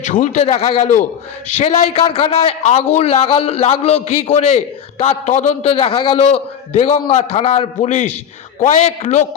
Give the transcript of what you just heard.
ঝুলতে দেখা গেল। সেলাই কারখানায় আগুন লাগলো কি করে তার তদন্তে দেখা গেল দেগঙ্গা থানার পুলিশ। কয়েক লক্ষ।